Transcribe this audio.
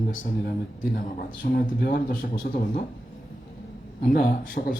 বিইহসান ইলা ইয়াউমিদ্দিন, আম্মা বা'দ। সম্মানিত ভিউয়ার, দর্শক ও শ্রোতাবৃন্দ, আমরা সকাল।